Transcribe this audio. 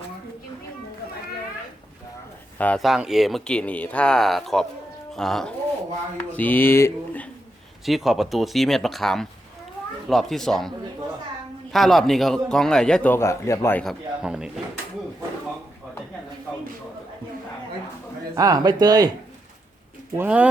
กินปิ้งหมูกับอันเดียวไหม ช่างเอเมื่อกี้นี่ถ้าขอบ สีขอบประตูสีเมตรมะขาม รอบที่สอง ถ้ารอบนี้ก็ของไอ้ยายโตก็เรียบร้อยครับห้องนี้ ใบเตย ว้า